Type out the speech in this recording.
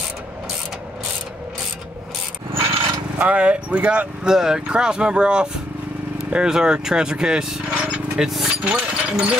All right, we got the cross member off. There's our transfer case. It's split in the middle.